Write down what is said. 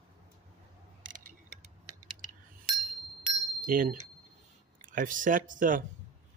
And I've set the